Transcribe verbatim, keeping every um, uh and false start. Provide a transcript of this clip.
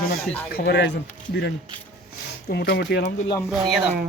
আর কি খাবারের আয়োজন, বিরিয়ানি। তো মোটামুটি আলহামদুলিল্লাহ আমরা।